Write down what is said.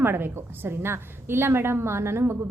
ಮಾಡಬೇಕು, ಸರಿನಾ? ಇಲ್ಲ ಮೇಡಮ್, ನನಗೆ ಮಗು.